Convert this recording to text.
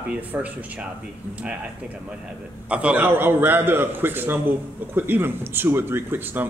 The first was choppy. I think I might have it. I thought I would rather a quick stumble, a quick, even 2 or 3 quick